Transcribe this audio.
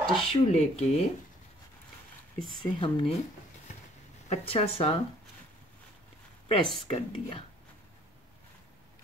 Tissue लेके इससे हमने अच्छा सा प्रेस कर दिया।